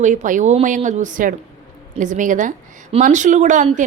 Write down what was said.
వైపు అయోమయంగా చూశాడు. నిజమే కదా, మనుషులు కూడా అంతే.